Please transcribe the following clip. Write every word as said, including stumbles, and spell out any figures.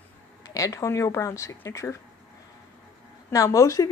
Antonio Brown signature. Now, most of